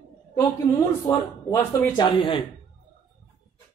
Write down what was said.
क्योंकि मूल स्वर वास्तव में चार ही हैं।